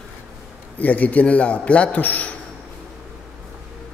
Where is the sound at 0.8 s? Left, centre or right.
Left.